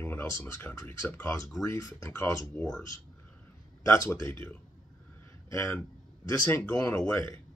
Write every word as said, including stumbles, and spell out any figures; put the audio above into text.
Anyone else in this country except cause grief and cause wars. That's what they do. And this ain't going away.